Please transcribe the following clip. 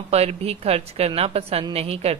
पर भी खर्च करना पसंद नहीं करते।